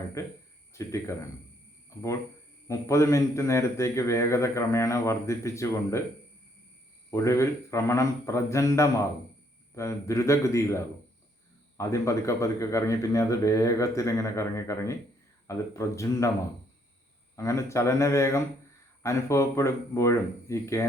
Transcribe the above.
ആയിട്ട് ചുറ്റിക്കറങ്ങും. അപ്പോൾ 30 മിനിറ്റ് നേരത്തേക്ക് വേഗത ക്രമേണ വർദ്ധിപ്പിച്ചുകൊണ്ട് ഒടുവിൽ ഭ്രമണം പ്രചണ്ഡമാകും, ദ്രുതഗതിയിലാകും. ആദ്യം പതുക്കെ പതുക്കെ കറങ്ങി പിന്നെ അത് വേഗത്തിലിങ്ങനെ കറങ്ങി കറങ്ങി അത് പ്രചണ്ഡമാകും. അങ്ങനെ ചലനവേഗം അനുഭവപ്പെടുമ്പോഴും ഈ